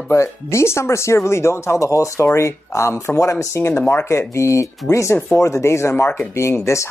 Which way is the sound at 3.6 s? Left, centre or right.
Left.